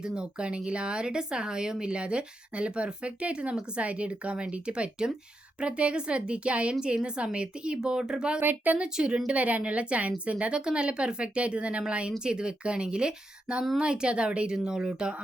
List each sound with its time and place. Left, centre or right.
0.0 s speech: centre
8.4 s a woman's voice: right
8.8 s speech: centre